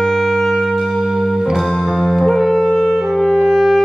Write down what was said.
(no speech)